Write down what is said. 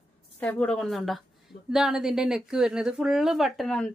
Tap കൂടെ കൊണ്ടുണ്ടോ? ഇതാണ് ഇതിന്റെ നെക്ക് വരുന്നത്. ഫുള്ള് ബട്ടണാണ്.